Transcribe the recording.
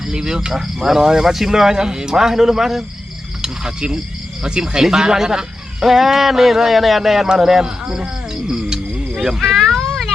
รีวิว อ่ะมาหน่อยมาชิมหน่อยนะมาให้นู่นมาเถอะ ขอชิมไข่ปลา นี่ทีมงานนี่ แล้วกันนะ แอนนี่แอนแอนแอนมาหน่อยแอนนี่ เยี่ยม